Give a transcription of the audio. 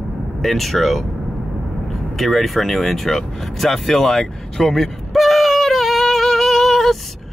Intro. Get ready for a new intro. Because I feel like it's gonna be badass.